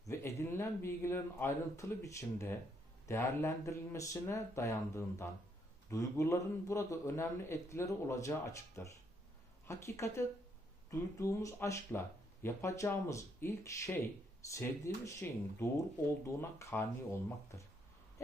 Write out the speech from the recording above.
Ve edinilen bilgilerin ayrıntılı biçimde değerlendirilmesine dayandığından duyguların burada önemli etkileri olacağı açıktır. Hakikate duyduğumuz aşkla yapacağımız ilk şey sevdiğimiz şeyin doğru olduğuna kani olmaktır.